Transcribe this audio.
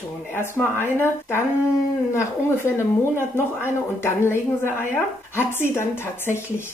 Erstmal eine, dann nach ungefähr einem Monat noch eine und dann legen sie Eier. Hat sie dann tatsächlich